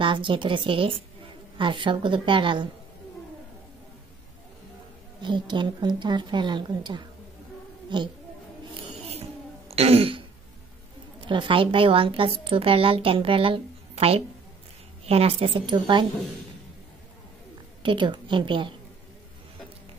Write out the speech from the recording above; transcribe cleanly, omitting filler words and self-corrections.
Plus যেহেতু series আর সবগুলো parallel, এই 10 কোনটা আর প্যারালাল কোনটা, এই তাহলে 5 by 1 plus 2 parallel 10 parallel 5, এখানে আসতেছে 2.22 এম্পিয়ার।